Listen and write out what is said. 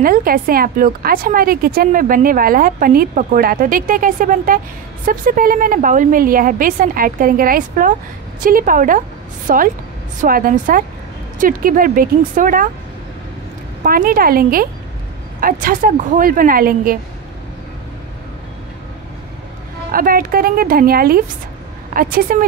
कैसे हैं आप लोग। आज हमारे किचन में बनने वाला है पनीर पकोड़ा। तो देखते हैं कैसे बनता है। सबसे पहले मैंने बाउल में लिया है बेसन, ऐड करेंगे rice flour, chilli powder, salt स्वाद अनुसार, चुटकी भर बेकिंग सोडा, पानी डालेंगे, अच्छा सा घोल बना लेंगे। अब ऐड करेंगे धनिया लीव्स, अच्छे से।